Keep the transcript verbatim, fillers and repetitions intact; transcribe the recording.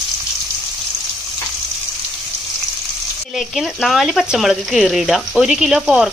ഇതിലേക്ക് നാല് പച്ചമുളക് കീറിയിടുക. ഒരു കിലോ പോർക്ക്.